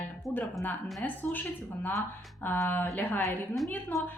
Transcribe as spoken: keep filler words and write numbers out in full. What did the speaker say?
Пудра, вона не сушить, вона а, лягає рівномірно.